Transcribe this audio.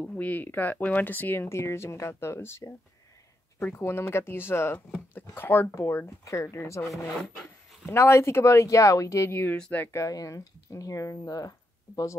We went to see it in theaters and we got those. Yeah, pretty cool. And then we got these the cardboard characters that we made. And now that I think about it, yeah, we did use that guy in here in the Buzz.